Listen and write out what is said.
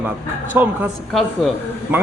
막 처음 카스.